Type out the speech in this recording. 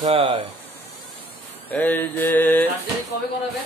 এই যে। সার্জারি কবে করাবে?